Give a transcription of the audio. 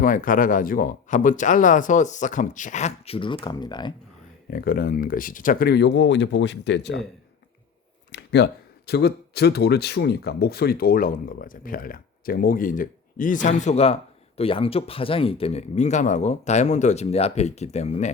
갈아가지고 한번 잘라서 싹 하면 쫙 주르륵 갑니다. 예, 그런 것이죠. 자, 그리고 요거 이제 보고 싶댔죠. 예. 그러니까 저 돌을 치우니까 목소리 또 올라오는 거 맞아요. 폐활량. 제가 목이 이제 이 산소가 또 양쪽 파장이기 때문에 민감하고 다이아몬드가 지금 내 앞에 있기 때문에.